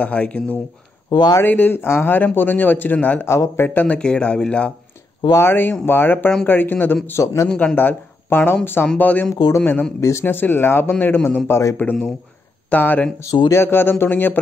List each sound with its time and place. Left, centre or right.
0.0 s speech: centre
1.1 s speech: left
1.4 s speech: left
3.3 s a man's voice: left
3.8 s speech: centre
5.3 s speech: left
7.1 s a man's voice: left
7.4 s speech: centre
9.9 s a man's voice: left
10.2 s speech: left
11.8 s speech: centre